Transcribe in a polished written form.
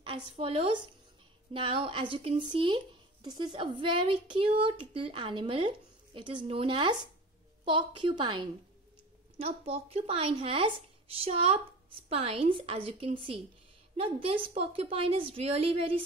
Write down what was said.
As follows. Now, as you can see, this is a very cute little animal. It is known as porcupine. Now, porcupine has sharp spines, as you can see. Now, this porcupine is really very